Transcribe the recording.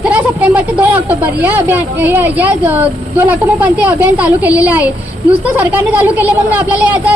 17 September ते 2 October या अभियान या 2 ऑक्टोबरपर्यंत हे अभियान चालू केलेले आहे. नुसतं सरकारने चालू केले म्हणून आपल्याला याचा